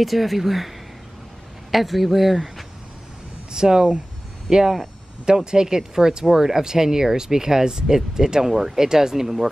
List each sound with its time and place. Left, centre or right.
0.0 s speech: centre
1.7 s speech: centre
3.5 s speech: right